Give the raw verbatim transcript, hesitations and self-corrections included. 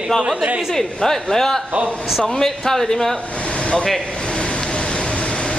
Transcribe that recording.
嗱，穩定啲先，嚟嚟啦。好，十五米，睇下你點樣。 OK。